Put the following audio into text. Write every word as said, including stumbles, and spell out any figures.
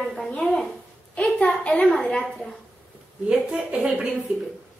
Blancanieves. Esta es la madrastra. Y este es el príncipe.